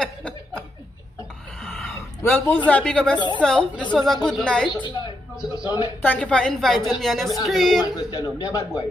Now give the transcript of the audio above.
Well, Bullseye, big up yourself. This was a good night. Thank you for inviting me on your screen. Me a bad boy.